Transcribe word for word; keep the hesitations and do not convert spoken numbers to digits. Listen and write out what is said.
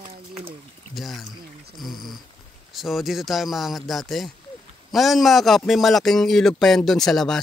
Gilid. Diyan. Yan, sa Mm-hmm. So dito tayo maangat dati. Ngayon mga kap, may malaking ilog pa yan doon sa labas.